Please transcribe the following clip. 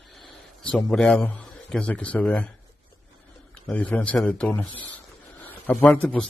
sombreado que hace que se vea la diferencia de tonos. Aparte, pues.